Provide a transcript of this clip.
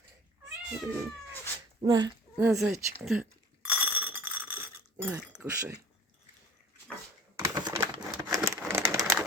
На, зайчик, на. На, кушай.